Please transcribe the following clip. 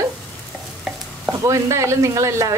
അപ്പോൾ എന്തായാലും നിങ്ങളെല്ലാവരും